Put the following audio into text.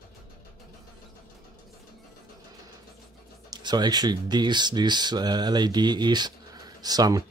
So actually this LED is some